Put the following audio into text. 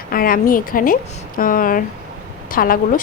আর আমি এখানে থালাগুলো।